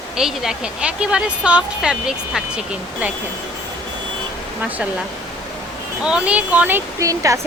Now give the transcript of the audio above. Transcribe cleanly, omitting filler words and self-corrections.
এই যে দেখেন, একেবারে সফট ফ্যাব্রিক্স থাকছে কিন্তু, দেখেন মাশাআল্লাহ অনেক অনেক প্রিন্ট আছে।